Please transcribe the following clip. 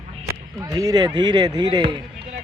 ধীরে ধীরে ধীরে।